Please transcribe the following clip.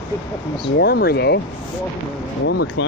Warmer though. Warmer climate.